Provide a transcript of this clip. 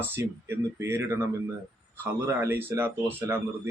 എന്ന് പേരിടണമെന്ന് ഖളിർ അലൈഹി സ്വലാത്തു വസ്സലാം.